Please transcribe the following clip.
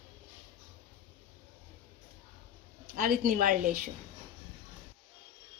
આ રીતની વાળ લેશું.